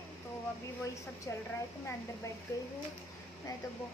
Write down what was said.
तो अभी वही सब चल रहा है, तो मैं अंदर बैठ गई हूँ। मैं तो बहुत।